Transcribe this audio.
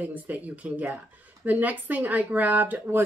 Things that you can get. The next thing I grabbed was